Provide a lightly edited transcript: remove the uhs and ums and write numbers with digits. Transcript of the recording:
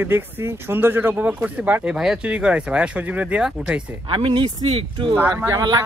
দেখছি, সৌন্দর্যটা উপভোগ করছি, বাট এই ভাইয়া চুরি করাইছে, ভাইয়া সজীবরে দিয়া উঠাইছে। আমি নিচ্ছি একটু আর কি, আমার।